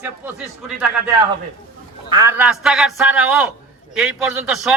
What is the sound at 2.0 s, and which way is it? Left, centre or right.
A man's voice, centre.